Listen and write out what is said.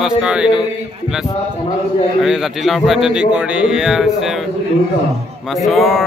নমস্কাৰ, এইটো প্লাছ আৰু এই জাতিলাওৰ পৰা ইত্যাদি কৰি এয়া হৈছে মাছৰ।